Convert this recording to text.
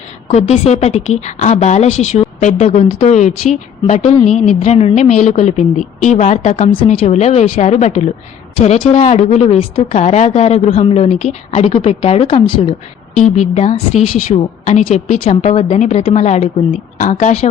కొద్దిసేపటికి ఆ బాల శిశువు పెద్ద గొంతుతో ఏడ్చి భటుల్ని నిద్ర నుండి మేలుకొలిపింది. ఈ వార్త కంసుని చెవిలో వేశారు భటులు. చెరచెర అడుగులు వేస్తూ కారాగార గృహంలోనికి అడుగుపెట్టాడు కంసుడు. ఈ బిడ్డ స్త్రీ శిశువు అని చెప్పి చంపవద్దని బ్రతిమలాడుకుంది. ఆకాశ.